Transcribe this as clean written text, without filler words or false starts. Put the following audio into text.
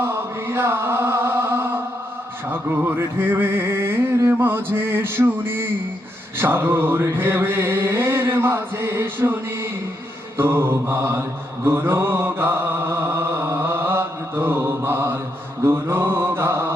অবিরাম। সাগর ঢেউয়ের মাঝে শুনি, সাগর ঢেউয়ের মাঝে শুনি তোমার গুণগান, তোমার গুণগান।